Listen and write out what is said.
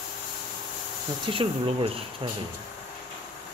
그냥 티슈를 눌러버려, 차라리.